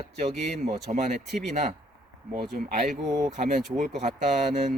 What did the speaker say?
적인 뭐 저만의 팁이나 뭐 좀 알고 가면 좋을 것 같다는.